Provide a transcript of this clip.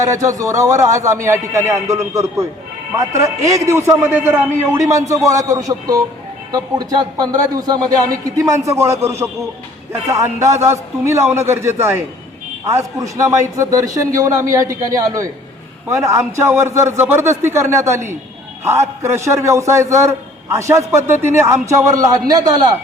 जोरावर आज आम्ही या ठिकाणी आंदोलन करतोय. मात्र एक दिवसामध्ये जर आम्ही एवढी माणसं गोळा करू शकतो, तर पुढच्या 15 दिवसामध्ये आम्ही किती माणसं गोळा करू शकू याचा अंदाज आज तुम्ही लावणं गरजेचं आहे. आज कृष्णामाईचं दर्शन घेऊन आम्ही या ठिकाणी आलोय, पण आमच्यावर जर जबरदस्ती करण्यात आली, हा क्रशर व्यवसाय जर अशाच पद्धतीने आमच्यावर लादण्यात आला.